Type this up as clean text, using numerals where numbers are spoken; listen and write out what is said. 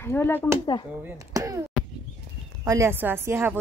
Hola, ¿cómo está? ¿Todo bien? Olha só, a Sierra.